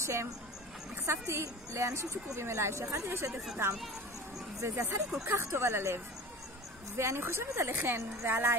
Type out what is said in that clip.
השם, נחשפתי לאנשים שקרובים אליי, שיכלתי לשתף אותם, וזה עשה לי כל כך טוב על הלב. ואני חושבת עליכן ועליי.